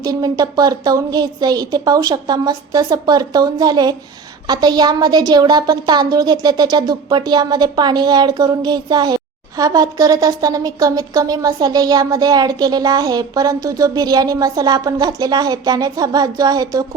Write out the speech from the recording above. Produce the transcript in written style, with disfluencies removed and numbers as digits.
3 मिनटं परतवून घ्यायचं आहे. इथे पाहू शकता, मस्त असं परतवून झाले. आता यामध्ये जेवढा आपण तांदूळ घेतले त्याच्या दुप्पट यामध्ये पाणी ॲड करून घ्यायचं आहे. हा भात करत असताना मी कमीत कमी मसाले यामध्ये ॲड केलेला आहे, परंतु जो बिर्याणी मसाला आपण घातलेला आहे त्यानेच हा भात जो आहे तो खूप.